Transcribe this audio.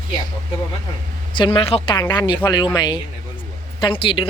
แคบดอกแต่ว่ามันหัง ส่วนมากเขากางด้านนี้เพราะอะไรรู้ไหม ยังไงบ่รู้อะ สังเกตดู